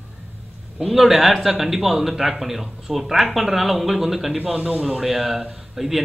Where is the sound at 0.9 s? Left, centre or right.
Centre.